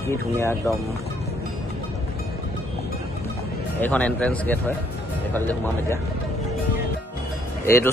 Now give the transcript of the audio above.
কি ধুনীয়া একদম। এইখন এণ্ট্ৰেঞ্চ গেট হয়, এইফালে সোমাম এতিয়া। এইটো।